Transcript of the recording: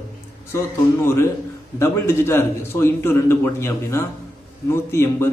So 90 double டிஜிட்டாக இருக்குது. So into 2 போட்டிங்க அப்படின்னா 180.